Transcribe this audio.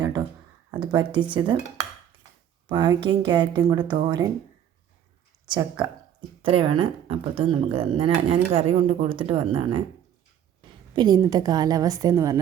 കേട്ടോ. അത് പറ്റിച്ചത്, പാവയ്ക്കയും ക്യാരറ്റും കൂടെ തോരൻ, ചക്ക, ഇത്രയുമാണ് അപ്പുറത്തും നമുക്ക് തന്നെ. ഞാൻ കറി കൊണ്ട് കൊടുത്തിട്ട് വന്നതാണ്. പിന്നെ ഇന്നത്തെ കാലാവസ്ഥ എന്ന് പറഞ്ഞാൽ.